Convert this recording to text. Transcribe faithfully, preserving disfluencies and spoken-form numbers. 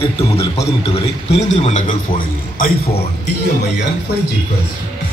എട്ട് മുതൽ പതിനെട്ട് വരെ പെരിന്തൽമണ്ണ ഗൾഫ് ഫോണിൽ iPhone E M I and five G fest.